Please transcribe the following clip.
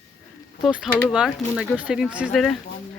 Post halı var. Bunu da göstereyim sizlere.